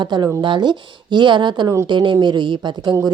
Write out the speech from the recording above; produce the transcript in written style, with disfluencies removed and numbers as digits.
అర్హతలు ఉండాలి. ఈ అర్హతలు ఉంటేనే మీరు ఈ పథకం గురించి.